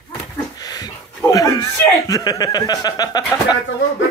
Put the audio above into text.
Holy shit! Yeah, it's a little bit.